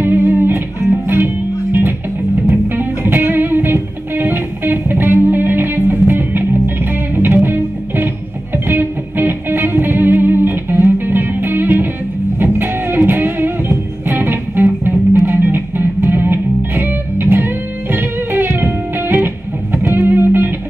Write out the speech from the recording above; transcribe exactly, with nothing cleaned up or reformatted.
(no speech)